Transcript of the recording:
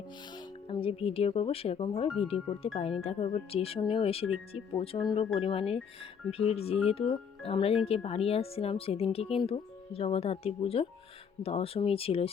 আমি যে ভিডিও করবো সেরকমভাবে ভিডিও করতে পারিনি। দেখো এবার স্টেশনেও এসে দেখছি প্রচণ্ড পরিমাণে ভিড়। যেহেতু আমরা যেদিনকে বাড়ি আসছিলাম সেদিনকে কিন্তু জগদ্ধাত্রী পুজোর দশমী ছিল।